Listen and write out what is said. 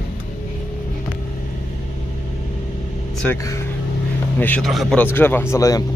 Cyk. Niech się trochę porozgrzewa, zaleję.